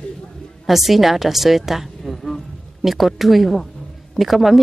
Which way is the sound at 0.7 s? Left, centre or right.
Centre.